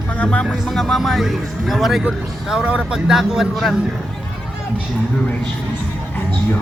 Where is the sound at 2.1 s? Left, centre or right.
Centre.